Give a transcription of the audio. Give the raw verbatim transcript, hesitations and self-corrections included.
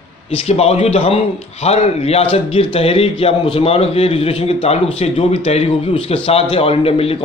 इसके बावजूद हम हर रियासत गिर तहरीक या मुसलमानों के रिजर्वेशन के ताल्लुक से जो भी तहरीक होगी उसके साथ है ऑल इंडिया मिल्ली।